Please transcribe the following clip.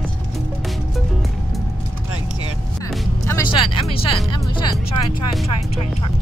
Thank you. Ammunition, ammunition, ammunition. Try, try, try, try, try.